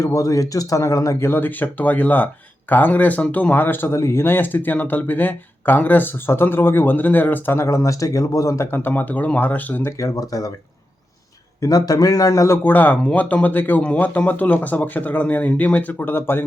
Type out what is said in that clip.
ಇರ್ಬೋದು, ಹೆಚ್ಚು ಸ್ಥಾನಗಳನ್ನು ಗೆಲ್ಲೋದಕ್ಕೆ ಶಕ್ತವಾಗಿಲ್ಲ. ಕಾಂಗ್ರೆಸ್ ಅಂತೂ ಮಹಾರಾಷ್ಟ್ರದಲ್ಲಿ ಹೀನಾಯ ಸ್ಥಿತಿಯನ್ನು ತಲುಪಿದೆ. ಕಾಂಗ್ರೆಸ್ ಸ್ವತಂತ್ರವಾಗಿ 1ರಿಂದ 2 ಸ್ಥಾನಗಳನ್ನಷ್ಟೇ ಗೆಲ್ಬೋದು ಅಂತಕ್ಕಂಥ ಮಾತುಗಳು ಮಹಾರಾಷ್ಟ್ರದಿಂದ ಕೇಳಿ ಬರ್ತಾ ಇದ್ದಾವೆ. ಇನ್ನು ತಮಿಳುನಾಡಿನಲ್ಲೂ ಕೂಡ 39ಕ್ಕೆ 39 ಲೋಕಸಭಾ ಕ್ಷೇತ್ರಗಳನ್ನು ಇಂಡಿ ಮೈತ್ರಿಕೂಟದ ಪಾಲಿಗೆ.